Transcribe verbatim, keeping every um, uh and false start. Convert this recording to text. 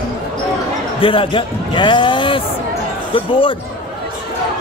Get out, get, yes! Good board.